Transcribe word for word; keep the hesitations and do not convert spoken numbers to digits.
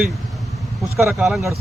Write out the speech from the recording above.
పుష్కర కాలం గడుస్తుంది.